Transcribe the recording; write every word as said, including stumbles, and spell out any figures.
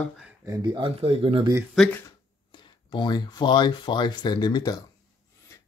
And the answer is gonna be six point five five centimeter.